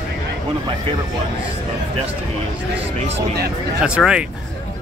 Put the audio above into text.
One of my favorite ones of Destiny is the Space Beam. That's right.